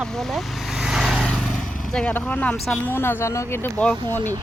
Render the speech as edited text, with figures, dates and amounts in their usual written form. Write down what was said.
চাবলৈ। জেগাডোখৰৰ নাম চামো নাজানো, কিন্তু বৰ শুৱনি।